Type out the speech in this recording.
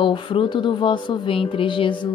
O fruto do vosso ventre, Jesus.